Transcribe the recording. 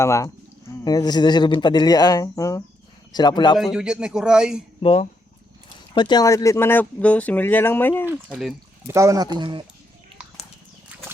Tama. Ang si Ruben Padilla ay. Oh. Sila pula Wala ni Jujet na kuray. Bo. Ba't yung alit-lit man na do, si Milya lang man yan. Alin? Bitawan natin yan.